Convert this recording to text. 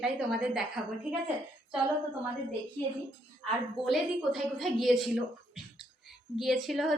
সেটাই তোমাদের দেখাবো, ঠিক আছে? চলো তো তোমাদের দেখিয়ে দিই আর বলে দিই কোথায় কোথায় গিয়েছিল। গিয়েছিল।